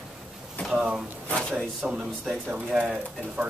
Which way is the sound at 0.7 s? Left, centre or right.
Centre.